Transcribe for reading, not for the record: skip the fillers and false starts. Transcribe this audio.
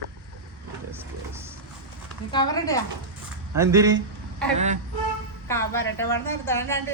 Yes. കവറിടുക. എന്തിന്? കവരട്ടെ, ഇവിടെ നിർത്താൻ.